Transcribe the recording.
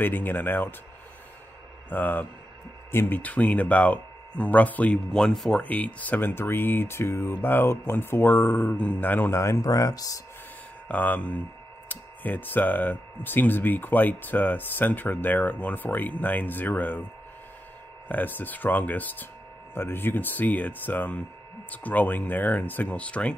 Fading in and out in between about roughly 14873 to about 14909 perhaps. It seems to be quite centered there at 14890 as the strongest. But as you can see, it's growing there in signal strength.